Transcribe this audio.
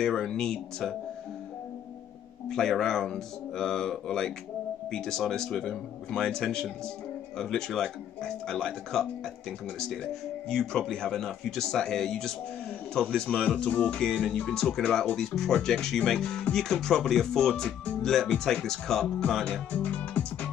Zero need to play around or like be dishonest with him with my intentions. I was literally like, I like the cup. I think I'm gonna steal it. You probably have enough. You just sat here. You just told Liz Murdoch to walk in, and you've been talking about all these projects you make. You can probably afford to let me take this cup, can't you?